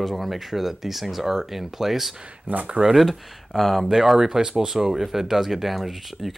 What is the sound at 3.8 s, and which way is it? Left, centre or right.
Speech, centre.